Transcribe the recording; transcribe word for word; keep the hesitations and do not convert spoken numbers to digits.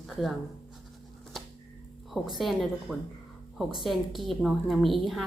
เครื่องหกเส้นเลยทุกคนหกเส้นกีบเนาะยังมีอีกห้า